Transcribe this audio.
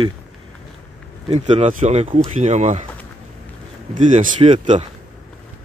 Internacionalnim kuhinjama diljem svijeta.